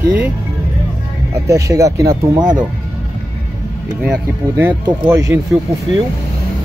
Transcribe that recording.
Aqui, até chegar aqui na tomada, ó. E vem aqui por dentro, tô corrigindo fio por fio.